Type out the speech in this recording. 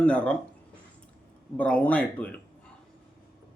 നിറം ബ്രൗണായിട്ട് വരും.